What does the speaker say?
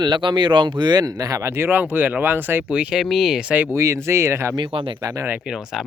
แล้วก็มีรองพื้นนะครับ อันที่รองพื้นระหว่างใส่ปุ๋ยเคมีใส่ปุ๋ยอินทรีย์นะครับ มีความแตกต่างอะไรพี่น้องสาม